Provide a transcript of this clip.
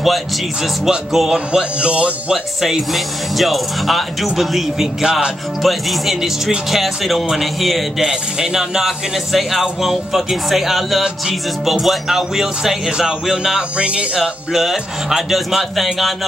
What Jesus, what God, what Lord, what save me? Yo, I do believe in God, but these industry cats, they don't wanna hear that. And I'm not gonna say I won't fucking say I love Jesus, but what I will say is I will not bring it up, blood. I does my thing, I know.